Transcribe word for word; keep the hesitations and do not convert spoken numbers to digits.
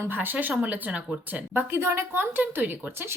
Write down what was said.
ভাষায় সমালোচনা করছেন বা কি ধরনের কন্টেন্ট তৈরি করছেন।